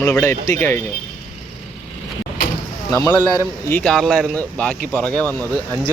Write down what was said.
നമ്മളിവിടെ എത്തിക്കഴിഞ്ഞു. നമ്മളെല്ലാവരും ഈ കാറിലായിരുന്നു ബാക്കി പുറകെ വന്നത്. 5.